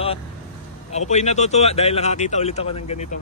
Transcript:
Ako po ay natutuwa dahil nakakita ulit ako ng ganitong